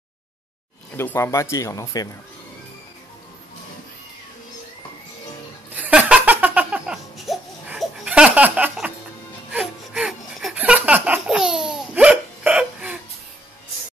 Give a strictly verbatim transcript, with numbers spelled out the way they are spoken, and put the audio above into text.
ดูความบ้าจี้ของน้องเฟรมนะครับ